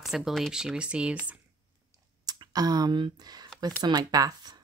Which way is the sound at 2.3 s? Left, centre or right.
Right.